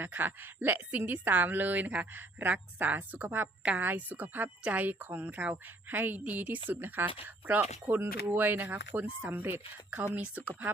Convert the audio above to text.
นะคะ และสิ่งที่ 3 เลยนะคะ รักษาสุขภาพกายสุขภาพใจของเราให้ดีที่สุดนะคะ เพราะคนรวยนะคะ คนสำเร็จเขามีสุขภาพ